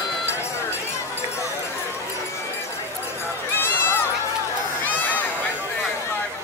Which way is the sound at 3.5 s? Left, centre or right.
Left.